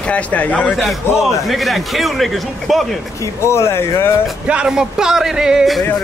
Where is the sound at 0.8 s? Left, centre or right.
Centre.